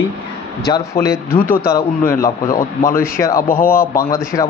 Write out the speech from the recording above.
যার ফলে দ্রুত তারা উন্নয়ন লাভ করে। মালয়েশিয়ার আবহাওয়া বাংলাদেশের।